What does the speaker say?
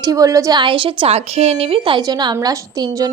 বললো যে আয় এসে চা খেয়ে নিবি, তাই জন্য আমরা তিনজন।